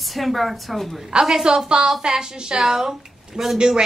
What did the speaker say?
September, October. Okay, so a fall fashion show. Where the do.